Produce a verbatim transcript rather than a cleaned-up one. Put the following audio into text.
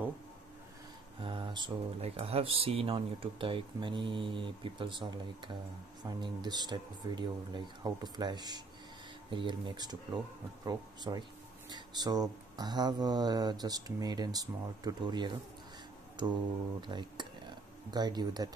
Uh, so like I have seen on YouTube that many people are like uh, finding this type of video, like how to flash Realme X two Pro, Pro sorry. So I have uh, just made a small tutorial to like guide you that.